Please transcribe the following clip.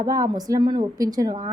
ఆ ముసలమ్మను ఒప్పించెను.